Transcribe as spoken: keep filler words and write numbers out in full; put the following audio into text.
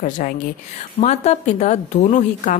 कर जाएंगे। माता पिता दोनों ही काम।